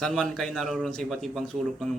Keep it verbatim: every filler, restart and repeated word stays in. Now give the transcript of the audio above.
Saan man kayo naroon sa iba't ibang sulok ng